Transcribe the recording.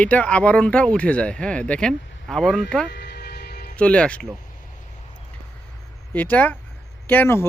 এটা আবরণটা উঠে যায়। হ্যাঁ দেখেন আবরণটা চলে আসলো। এটা কেন?